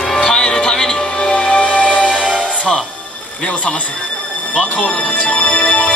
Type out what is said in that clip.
帰るために。さあ目を覚ませ若人たちよ。